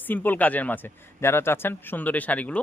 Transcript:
Simple কাজের মাঝে যারা চাচ্ছেন সুন্দর এই শাড়িগুলো।